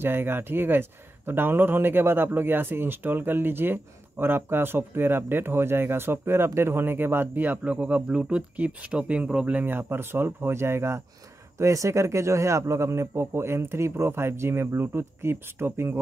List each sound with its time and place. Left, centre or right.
0.0 s speech: right
9.6 s speech: right